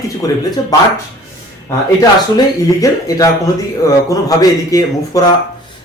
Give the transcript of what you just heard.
কিছু করে ফেলেছে, বাট এটা আসলে ইলিগেল। এটা কোনোভাবে এদিকে মুভ করা।